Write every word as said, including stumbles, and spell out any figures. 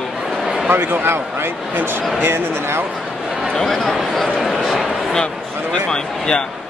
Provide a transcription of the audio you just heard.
Probably go out, right? Pinch in and then out. No, no, that's fine. Yeah.